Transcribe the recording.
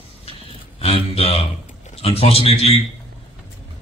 And unfortunately,